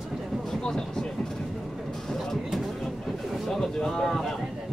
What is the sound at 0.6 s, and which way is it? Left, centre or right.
Vehicle, centre.